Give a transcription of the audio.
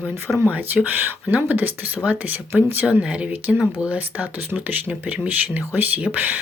Інформацію. Вона буде стосуватися пенсіонерів, які набули статус внутрішньо переміщених осіб.